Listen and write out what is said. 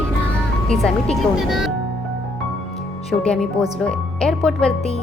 तीच आम्ही टिकवून ठेवली. शेवटी आम्ही पोहोचलो एअरपोर्टवरती.